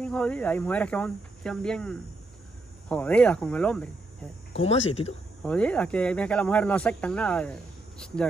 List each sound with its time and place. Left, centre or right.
0.0 s speech: centre
4.6 s speech: left
5.4 s speech: centre